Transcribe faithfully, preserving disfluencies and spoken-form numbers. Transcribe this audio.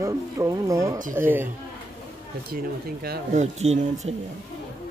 Nó nó ê. Cái chi nó mà thiên cá. Ờ, chi nó thế.